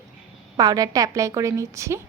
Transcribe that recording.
পাউডারটা অ্যাপ্লাই করে নিচ্ছি।